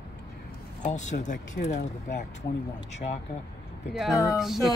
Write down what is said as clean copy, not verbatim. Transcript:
Also, that kid out of the back, 21, Chaka, the cleric.